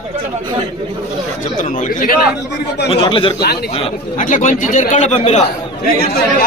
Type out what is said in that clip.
చెప్తున్నాను వాళ్ళకి కొంచెం అట్లా జరుపు. అట్లా కొంచెం జరగండి పంపిరా.